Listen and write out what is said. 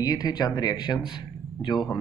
ये थे चंद रिएक्शंस जो हम।